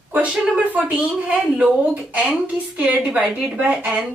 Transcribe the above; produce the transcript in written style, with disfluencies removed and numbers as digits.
Question number 14 है log n की square divided by n।